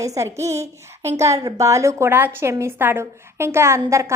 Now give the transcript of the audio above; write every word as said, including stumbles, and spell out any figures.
సరికి ఇంకా బాలు కూడా క్షమిస్తాడు. ఇంకా అందరు.